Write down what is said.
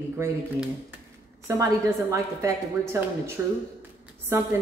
Great again. Somebody doesn't like the fact that we're telling the truth. Something.